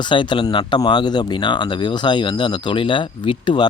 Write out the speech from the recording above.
விவசாயத்தில் நட்டம் ஆகுது அப்படின்னா அந்த விவசாயி வந்து அந்த தொழிலை விட்டு வர.